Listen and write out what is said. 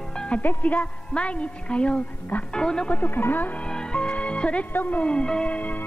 私が毎日通う学校のことかな。それとも。